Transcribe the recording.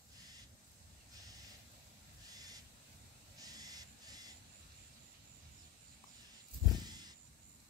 (no speech)